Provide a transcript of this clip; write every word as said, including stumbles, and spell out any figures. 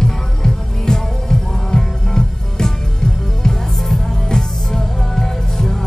Come the old one. Best friend is surgeon.